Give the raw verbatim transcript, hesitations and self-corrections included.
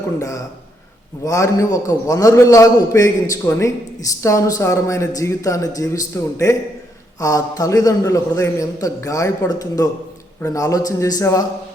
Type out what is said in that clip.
కాకుండా వారిని ఒక వనరులాగా ఉపయోగించుకొని ఇష్టానుసారమైన జీవితాన్ని జీవిస్తూ ఉంటే ఆ తల్లిదండ్రుల హృదయం ఎంత గాయపడుతుందో ఇప్పుడు నేను ఆలోచన చేసావా?